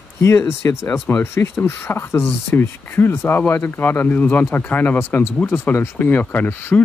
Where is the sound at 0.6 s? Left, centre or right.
Left.